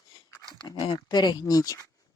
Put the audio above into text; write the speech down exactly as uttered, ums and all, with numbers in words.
е, перегній.